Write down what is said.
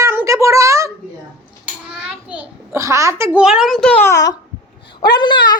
মুখে পড়ো, হাতে গরম তো। ওরা না।